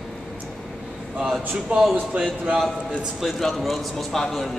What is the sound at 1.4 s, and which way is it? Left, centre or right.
Speech, right.